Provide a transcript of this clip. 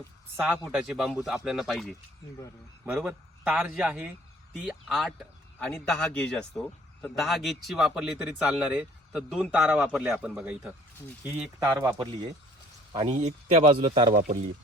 6 फुटाचे बांबू आपल्याला पाहिजे. बरोबर. तार जी आहे ती 8 आणि 10 गेज असतो, तर 10 गेजची वापरली तरी चालणार आहे. तर दोन तारा वापरल्या आपण बघा इथं. ही एक तार वापरली आहे आणि एक त्या बाजूला तार वापरली आहे.